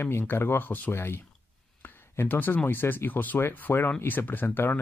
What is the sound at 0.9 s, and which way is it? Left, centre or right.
Speech, left.